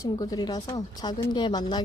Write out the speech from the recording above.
친구들이라서 작은 게 만나기.